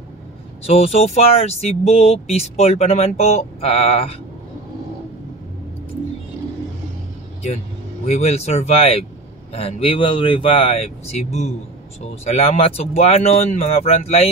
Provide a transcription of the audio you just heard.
So far, Cebu, peaceful pa naman po. Yun, we will survive and we will revive Cebu. So, salamat Sugbuanon, mga frontliner.